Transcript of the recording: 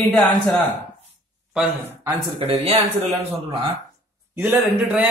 ஆன்சரா பாருங்க, ஆன்சர் கிடையாது. ஏன் ஆன்சர் இல்லைன்னு சொல்றோம்னா, இதுல ரெண்டு.